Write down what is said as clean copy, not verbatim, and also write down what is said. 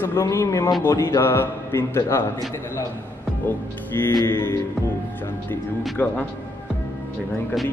Sebelum ni memang body dah painted ah. Painted dalam. Okey. Oh, cantik juga ah. Eh, lain kali.